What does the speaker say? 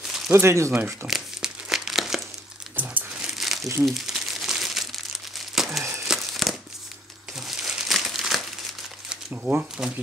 Вот я не знаю, что. Так, точнее. Так. Ого, там.